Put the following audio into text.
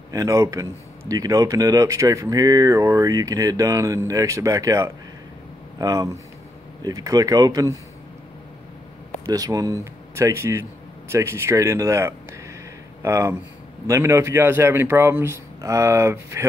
and open. You can open it up straight from here, or you can hit done and exit back out. If you click open, this one takes you straight into that. Let me know if you guys have any problems. I've